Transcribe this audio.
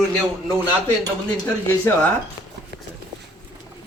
నువ్వు నాతో ఇంతకుముందు ఇంటర్వ్యూ చేసావా?